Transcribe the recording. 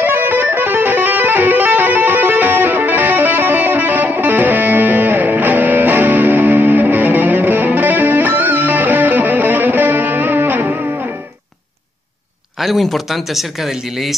Algo importante acerca del delay.